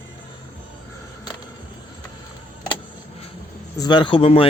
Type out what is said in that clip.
Зверху ми маємо.